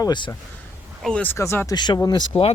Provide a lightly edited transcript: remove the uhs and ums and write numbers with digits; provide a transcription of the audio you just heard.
Але сказати, що вони складені.